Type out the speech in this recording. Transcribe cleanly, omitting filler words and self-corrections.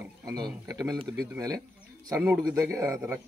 ಒಂದು ಕಟ್ಟೆ ಮೇಲೆ ನಿಂತು ಬಿದ್ದ ಮೇಲೆ ಸಣ್ಣ ಹುಡುಗಿದ್ದಾಗ ಅದು ರಕ್ತ.